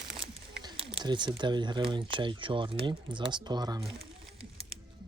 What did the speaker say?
39 гривень чай чорний за 100 грамів.